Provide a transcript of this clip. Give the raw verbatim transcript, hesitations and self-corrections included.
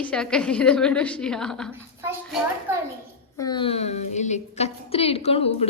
ಶಾಕಾಗಿದೆ ಬಿಡು ಶ್ರೇಯಾ. ಫಸ್ಟ್ ನೋಡ್ಕೊಳ್ಳಿ. ಹ್ಮ್, ಇಲ್ಲಿ ಕತ್ರಿ ಇಟ್ಕೊಂಡು ಹೋಗ್ಬಿಡು.